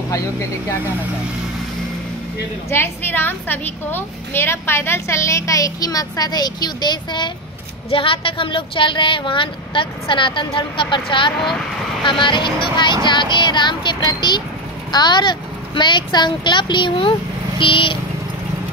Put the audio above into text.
भाइयों के लिए क्या कहना चाहेंगे? जय श्री राम सभी को। मेरा पैदल चलने का एक ही मकसद है, एक ही उद्देश्य है, जहाँ तक हम लोग चल रहे हैं वहाँ तक सनातन धर्म का प्रचार हो, हमारे हिंदू भाई जागे राम के प्रति। और मैं एक संकल्प ली हूँ कि।